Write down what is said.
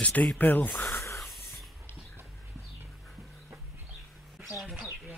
A steep hill.